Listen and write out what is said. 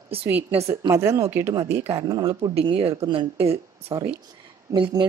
Sweetness മധുരം നോക്കിയിട്ട് മതി, കാരണം നമ്മൾ പുഡിങ് ചേർക്കുന്നുണ്ട്, sorry milk made.